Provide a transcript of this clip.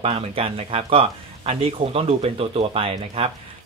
มาเหมือนกันนะครับ ก็อันนี้คงต้องดูเป็นตัวๆไปนะครับ